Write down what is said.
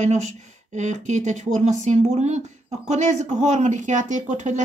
Sajnos két egyforma szimbólumunk. Akkor nézzük a harmadik játékot, hogy